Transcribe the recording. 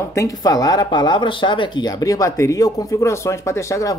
Tem que falar a palavra-chave aqui, abrir bateria ou configurações para deixar gravando.